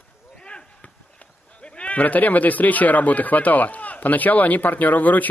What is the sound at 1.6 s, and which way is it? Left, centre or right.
Speech, left.